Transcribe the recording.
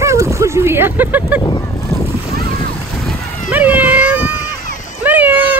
حاول تدخل شوية. مريم مريم.